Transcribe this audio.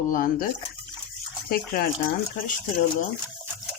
Kullandık. Tekrardan karıştıralım.